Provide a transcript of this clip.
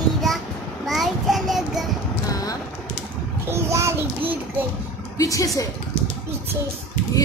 बाहर चले गए। हाँ। फिर जाली गिर गई। पीछे से। पीछे से।